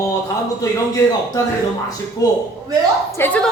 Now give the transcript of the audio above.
다음부터 이런 기회가 없다는 게 너무 아쉽고. 왜요? 제주도.